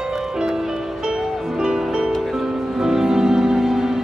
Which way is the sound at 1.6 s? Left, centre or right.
Right.